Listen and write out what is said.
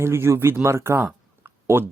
Євангелію від Марка.